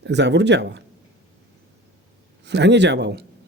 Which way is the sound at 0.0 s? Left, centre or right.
Right.